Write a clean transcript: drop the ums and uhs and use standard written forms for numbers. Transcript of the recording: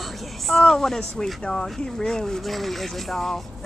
Yes. Oh, what a sweet dog. He really, really is a doll.